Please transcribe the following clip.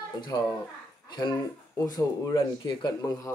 Ancha shan uso uran ke kat mang ha.